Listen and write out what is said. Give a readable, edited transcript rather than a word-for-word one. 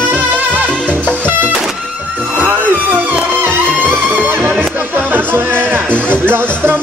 Como suenan los.